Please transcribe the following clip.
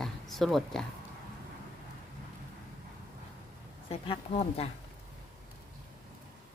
ชูรสจ้ะ ใส่ผักพร้อมจ้ะ